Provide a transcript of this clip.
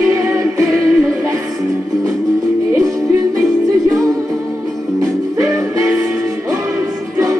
Den Rest. Ich fühl mich zu jung für Mist und dumm.